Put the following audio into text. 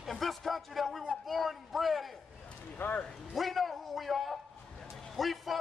In this country that we were born and bred in. We know who we are. We fought.